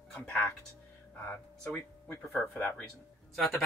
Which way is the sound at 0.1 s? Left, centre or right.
Left.